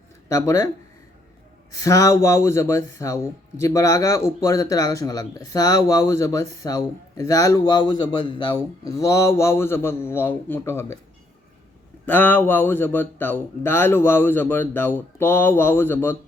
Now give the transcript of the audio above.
তারপরে সা ওয়াও জবর সাউ, জিহ্বার আগা উপরে দাঁতের আগার সঙ্গে লাগবে। সা ওয়াও জবর সাউ, জাল ওয়াও জবর জাউ, জ ওয়াও জবর ওয়াও মোটো হবে। তা ওয়াও জবর তাও, দাল ওয়াও জবর দাও, ত ওয়াও জবর।